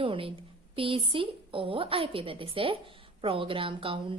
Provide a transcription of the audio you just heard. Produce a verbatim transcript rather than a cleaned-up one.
Unit P C O I P, that is a program counter.